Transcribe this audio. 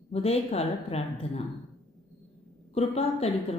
ఉదయకాల ప్రార్థన. కృపా కనికరం.